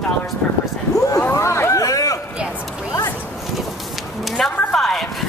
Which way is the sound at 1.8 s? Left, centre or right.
Left.